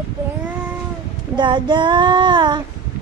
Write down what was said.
Dada.